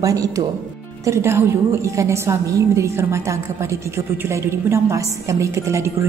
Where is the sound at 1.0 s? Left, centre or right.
Right.